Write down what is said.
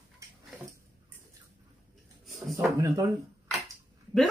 Entaun, entaun.